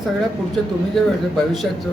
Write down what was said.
सगळ्या पुढचे तुम्ही जे भविष्यात.